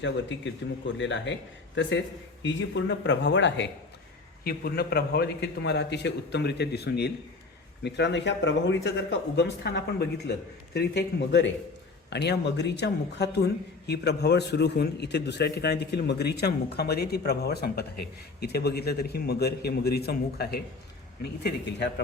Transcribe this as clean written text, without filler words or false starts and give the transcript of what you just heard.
वरती कीर्तिमुख कोरलेला आहे. तसेच ही जी पूर्ण प्रभावळ आहे, ही पूर्ण प्रभावळ देखील तुम्हाला अतिशय उत्तमरित्या दिसून येईल. मित्रांनो, ह्या प्रभावळीचं जर का उगमस्थान आपण बघितलं तर इथे एक मगर आहे आणि या मगरीच्या मुखातून ही प्रभावळ सुरू होऊन इथे दुसऱ्या ठिकाणी देखील मगरीच्या मुखामध्ये ती प्रभावळ संपत आहे. इथे बघितलं तर ही मगर, हे मगरीचं मुख आहे आणि इथे देखील ह्या.